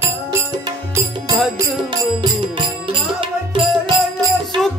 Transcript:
भज मन राम चरण. सुख.